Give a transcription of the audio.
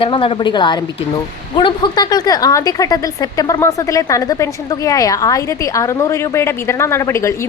നടപടികൾ ആരംഭിക്കുന്നു. ഗുണഭോക്താക്കൾക്ക് ആദ്യഘട്ടത്തിൽ സെപ്റ്റംബർ മാസത്തിലെ തനത് പെൻഷൻ തുകയായ 1600 രൂപയുടെ വിതരണ നടപടികൾ ഈ